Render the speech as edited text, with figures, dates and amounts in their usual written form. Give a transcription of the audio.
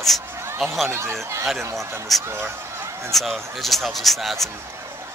I didn't want them to score, and so it just helps with stats and.